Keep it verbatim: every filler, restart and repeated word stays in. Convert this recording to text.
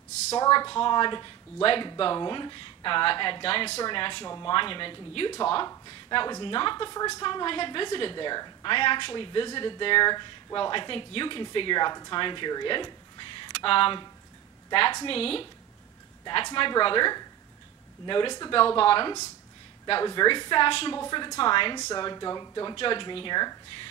Sauropod leg bone uh, at Dinosaur National Monument in Utah. That was not the first time I had visited there. I actually visited there, well, I think you can figure out the time period. Um, that's me. That's my brother. Notice the bell bottoms. That was very fashionable for the time, so don't, don't judge me here.